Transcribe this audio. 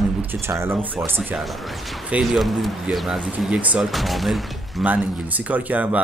این بود که channel مو فارسی کردم. خیلی ها می‌دونید دیگه، نزدیک یک سال کامل من انگلیسی کار کردم و.